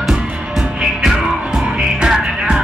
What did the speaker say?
He knew he had to die.